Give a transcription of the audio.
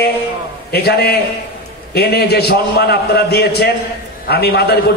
এখানে এনে যে সম্মান আপনারা দিয়েছেন, আমি মাদারীপুর।